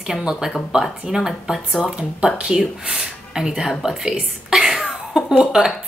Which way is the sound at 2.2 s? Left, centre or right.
Right.